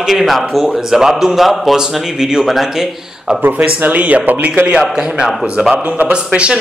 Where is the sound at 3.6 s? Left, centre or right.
Right.